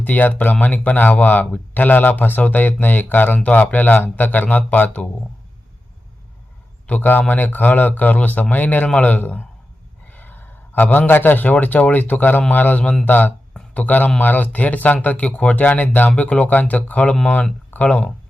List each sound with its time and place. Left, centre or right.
0.0 s speech: left
6.8 s speech: left
10.1 s a sound: left
11.9 s speech: left
12.8 s speech: centre
13.1 s speech: left